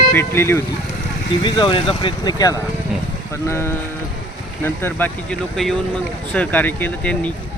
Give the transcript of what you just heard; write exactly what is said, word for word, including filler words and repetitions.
पेटलेली होती, ती विझवण्याचा प्रयत्न केला, पण अ, नंतर बाकीचे लोक येऊन मग सहकार्य केलं त्यांनी.